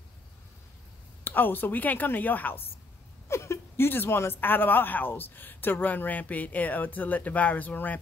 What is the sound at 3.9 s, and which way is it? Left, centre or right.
Speech, left.